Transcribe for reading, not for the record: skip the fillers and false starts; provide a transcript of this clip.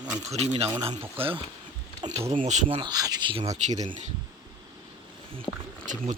그림이 나오나 한번 볼까요? 도로 모습만 아주 기가 막히게 됐네. 뒷모.